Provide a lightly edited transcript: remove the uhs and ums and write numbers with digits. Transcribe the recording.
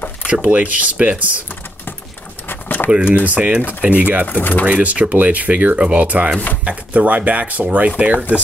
Triple H spits. Put it in his hand, and you got the greatest Triple H figure of all time. The Rybaxel right there. This